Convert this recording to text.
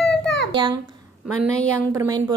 Yang mana yang bermain bola?